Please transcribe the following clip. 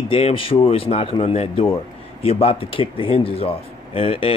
Damn sure is knocking on that door. He about to kick the hinges off. And